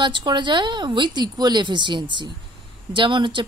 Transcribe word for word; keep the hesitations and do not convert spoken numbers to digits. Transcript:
কাজ করা যায় with equal efficiency. যেমন হচ্ছে।